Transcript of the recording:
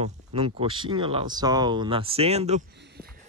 Num coxinho lá, o sol nascendo.